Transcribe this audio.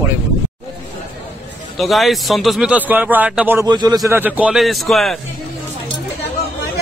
তো guys, Santosh Mitra square পর আরেকটা বড় বই চলে, সেটা হচ্ছে কলেজ স্কোয়ার।